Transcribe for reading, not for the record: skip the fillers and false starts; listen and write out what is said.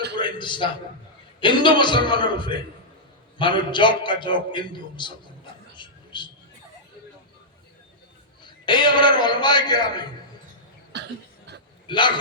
পুরো হিন্দুস্তান হিন্দু মুসলমানের উপরে মানুষ জগ কা জগ হিন্দু মুসলমান বানানো শুরু করেছে। এই আমরা উলামায়ে কেরামে লাখ।